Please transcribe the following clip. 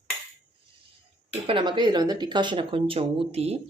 இப்போ நமக்கு இதில் வந்து டிகாஷனை கொஞ்சம் ஊற்றி.